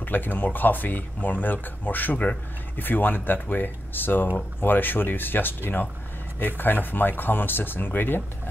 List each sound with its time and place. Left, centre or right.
0.0 s speech: left